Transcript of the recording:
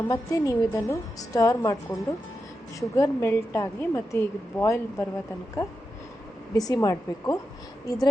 ಮತ್ತು ನೀವು ಇದನ್ನು ಸ್ಟರ್ ಮಾಡಿಕೊಂಡು ಶುಗರ್ ಮೆಲ್ಟಾಗಿ ಮತ್ತು ಈಗ ಬಾಯ್ಲ್ ಬರುವ ತನಕ ಬಿಸಿ ಮಾಡಬೇಕು. ಇದರಲ್ಲಿ.